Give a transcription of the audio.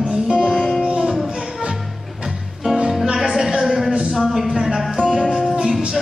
And like I said earlier in the song, we planned our freedom, the future.